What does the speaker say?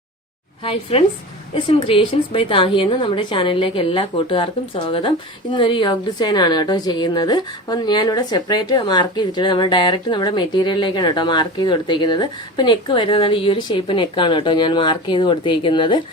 Hi friends, SN Creations by Thahi എന്ന നമ്മുടെ ചാനലിലേക്ക് എല്ലാ കൂട്ടുകാർക്കും സ്വാഗതം. ഇന്നൊരു യോക്ക് ഡിസൈൻ ആണ് കേട്ടോ ചെയ്യുന്നത്. അപ്പം ഞാനിവിടെ സെപ്പറേറ്റ് മാർക്ക് ചെയ്തിട്ടുണ്ട്. നമ്മൾ ഡയറക്റ്റ് നമ്മുടെ മെറ്റീരിയലിലേക്കാണ് കേട്ടോ മാർക്ക് ചെയ്ത് കൊടുത്തേക്കുന്നത്. അപ്പം നെക്ക് വരുന്നത് ഈ ഒരു ഷേപ്പ് നെക്കാണ് കേട്ടോ ഞാൻ മാർക്ക് ചെയ്ത് കൊടുത്തേക്കുന്നത്.